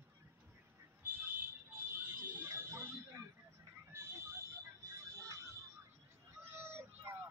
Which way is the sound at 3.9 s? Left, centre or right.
Right.